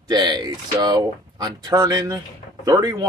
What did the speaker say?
Day. So I'm turning 31.